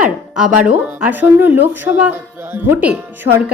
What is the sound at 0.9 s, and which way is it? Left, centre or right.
Speech, right.